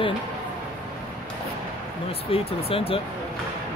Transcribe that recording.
In. Nice feed to the centre.